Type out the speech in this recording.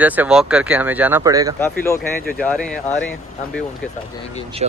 इधर से वॉक करके हमें जाना पड़ेगा। काफ़ी लोग हैं जो जा रहे हैं आ रहे हैं, हम भी उनके साथ जाएंगे इंशाल्लाह।